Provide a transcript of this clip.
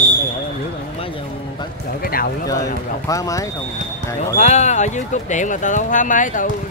Gọi anh giữ bằng máy cho tới. Gọi cái đầu nó chơi không khóa máy không. Ai gọi phá ở dưới cúp điện mà tao không phá máy tao.